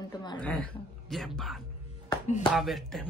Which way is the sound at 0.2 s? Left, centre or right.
Centre.